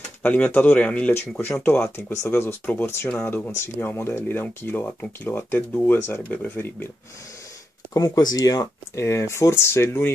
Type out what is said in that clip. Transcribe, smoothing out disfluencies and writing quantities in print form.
L'alimentatore è a 1500 watt, in questo caso sproporzionato, consigliamo modelli da 1 kW, 1 kW e 2 sarebbe preferibile. Comunque sia, forse l'unico